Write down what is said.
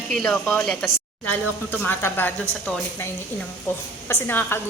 Kilo ko, lettuce. Lalo akong tumataba dun sa tonic na iniinom ko. Kasi nakakagutom.